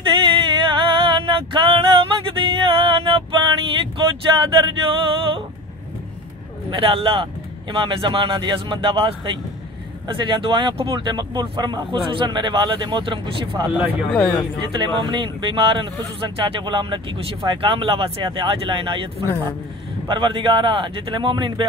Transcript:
دیاں، نہ کھاݨا منگدیاں، نہ پاݨی، ہکو چادر ݙیو۔ میݙا اللہ، امام زمانہ دی عظمت دا واسطہ ای، اساݙیاں دعائیاں قبول تے مقبول فرما، خصوصاً میرے والد محترم کوں شفا عطا فرما۔ جتنے مومنین بیمار ہن، خصوصاً چاچے غلام نقی کوں شفا کاملہ و صحت عاجلہ عنایت فرما۔ پروردگارا، جتنے مومنین بے